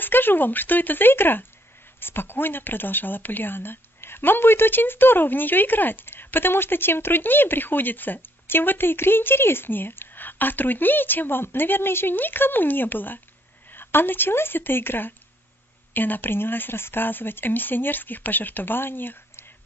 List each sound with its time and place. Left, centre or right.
0.0 s speech: left